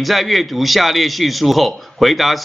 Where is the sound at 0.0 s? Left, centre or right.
Centre.